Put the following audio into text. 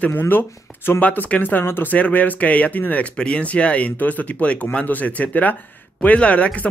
Mundo. Son vatos que han estado en otros servers, que ya tienen la experiencia en todo este tipo de comandos, etcétera. Pues la verdad que está